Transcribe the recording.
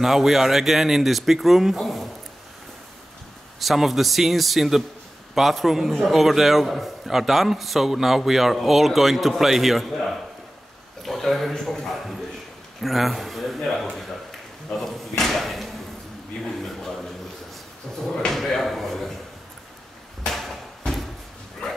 Now we are again in this big room. Some of the scenes in the bathroom over there are done, so now we are all going to play here. Yeah.